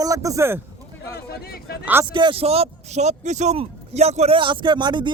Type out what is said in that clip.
লাগতেছে আজকে সব কিছু ইয়া করে আজকে মাটি দিয়ে।